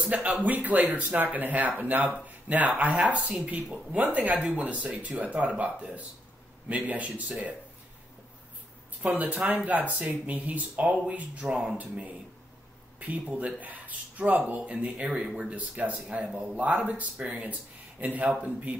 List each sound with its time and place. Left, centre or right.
0.1 s speech: right
9.0 s speech: right
13.2 s speech: centre